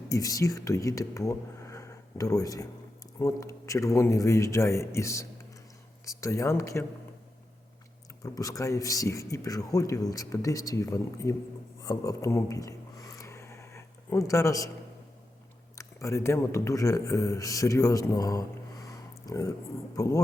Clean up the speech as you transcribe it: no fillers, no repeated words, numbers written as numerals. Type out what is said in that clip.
І всіх, хто їде по дорозі. От червоний виїжджає із стоянки, пропускає всіх, і пішоходів, і велосипедистів, і автомобілі. От зараз перейдемо до дуже серйозного положення.